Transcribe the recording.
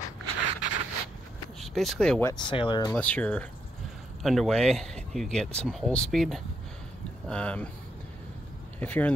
It's basically a wet sailer unless you're underway, you get some hull speed. If you're in